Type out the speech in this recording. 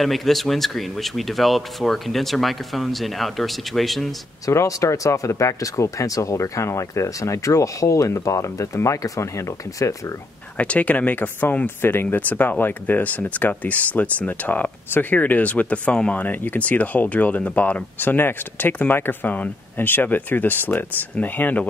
To make this windscreen, which we developed for condenser microphones in outdoor situations. So it all starts off with a back-to-school pencil holder kind of like this, and I drill a hole in the bottom that the microphone handle can fit through. I take and I make a foam fitting that's about like this, and it's got these slits in the top. So here it is with the foam on it. You can see the hole drilled in the bottom. So next, take the microphone and shove it through the slits, and the handle